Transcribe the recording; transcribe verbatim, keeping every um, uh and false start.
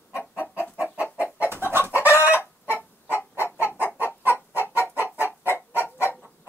(no speech)